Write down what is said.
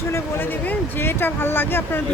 বলে দিবে যেটা ভাল লাগে আপনারা।